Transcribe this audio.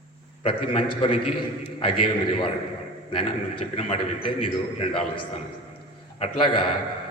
ప్రతి మంచి పనికి I gave reward. నాయన, నువ్వు చెప్పిన మాట వింటే నీకు $2 ఇస్తాను. అట్లాగా.